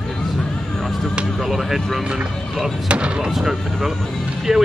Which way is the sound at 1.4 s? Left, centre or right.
Centre.